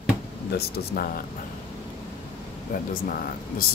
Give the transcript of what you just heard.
This does not. That does not. This